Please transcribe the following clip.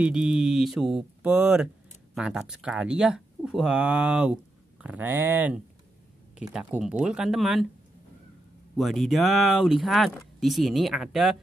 Widih, super. Mantap sekali ya. Wow, keren. Kita kumpulkan teman. Wadidaw, lihat. Di sini ada